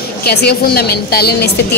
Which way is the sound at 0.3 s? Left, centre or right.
Left.